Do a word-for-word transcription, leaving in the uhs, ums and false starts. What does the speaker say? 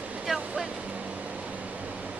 Don't.